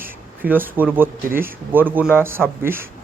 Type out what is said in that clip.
Pirojpur 32, Barguna 26।